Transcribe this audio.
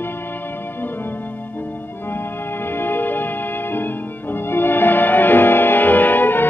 (no speech)